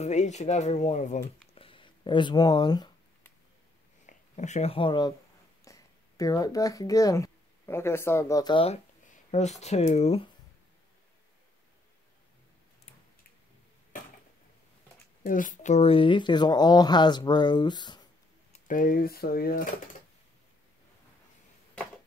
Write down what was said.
Each and every one of them. There's one. Actually, hold up. Be right back again. Okay, sorry about that. There's two. There's three. These are all Hasbro's. Bays, so yeah.